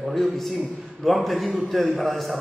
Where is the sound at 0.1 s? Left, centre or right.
Centre.